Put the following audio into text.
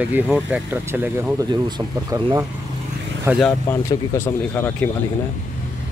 लगी हो, ट्रैक्टर अच्छे लगे हो तो ज़रूर संपर्क करना। 1500 की कसम लिखा रखी मालिक ने।